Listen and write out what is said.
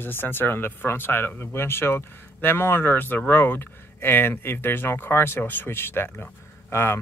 There's a sensor on the front side of the windshield that monitors the road, and if there's no cars, it'll switch that.